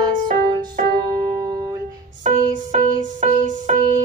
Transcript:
Sol, Sol, Si, Si, Si, Si.